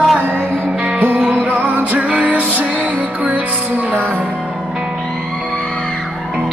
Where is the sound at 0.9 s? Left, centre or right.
Right.